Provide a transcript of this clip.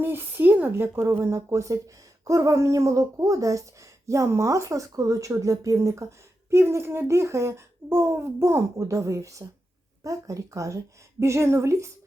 Сіно для корови накосять, корова мені молоко дасть, я масло сколочу для півника. Півник не дихає, бо лбом удавився. Пекар каже: біжи-но в ліс.